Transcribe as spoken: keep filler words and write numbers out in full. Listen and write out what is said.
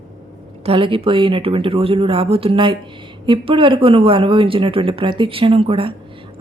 తొలగిపోయినటువంటి రోజులు రాబోతున్నాయి. ఇప్పటి వరకు నువ్వు అనుభవించినటువంటి ప్రతి క్షణం కూడా.